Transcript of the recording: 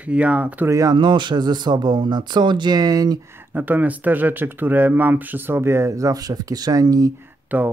Które ja noszę ze sobą na co dzień. Natomiast te rzeczy, które mam przy sobie zawsze w kieszeni, to